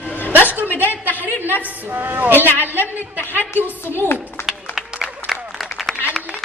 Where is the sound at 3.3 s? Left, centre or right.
Right.